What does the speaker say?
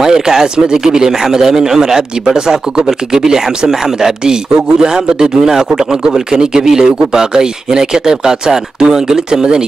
Maayarka caasimada Gabiley Maxamed Aamin Cumar Cabdi, badhasaabka gobolka Gabiley Xamse Maxamed Cabdi oo guud ahaanba dadweynaha ku dhaqan gobolkani Gabiley ugu baaqay inay ka qayb qaataan diiwaangelinta madaniga.